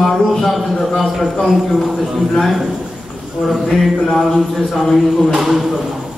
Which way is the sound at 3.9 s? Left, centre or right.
Centre.